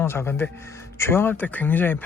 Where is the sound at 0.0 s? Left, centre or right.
Centre.